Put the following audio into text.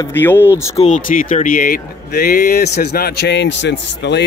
The old school T-38. This has not changed since the late